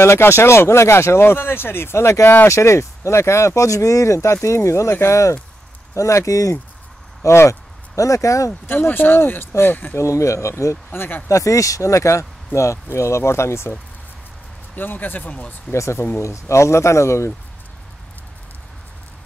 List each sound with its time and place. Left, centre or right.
0.0 s speech: left
8.6 s speech: left
9.9 s speech: left
10.9 s speech: left
11.2 s speech: left
12.5 s speech: left
12.9 s speech: left
14.8 s speech: left
15.7 s speech: left
16.2 s speech: left